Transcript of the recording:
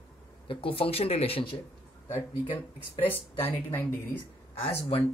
The cofunction relationship that we can express tan 89 degrees as 1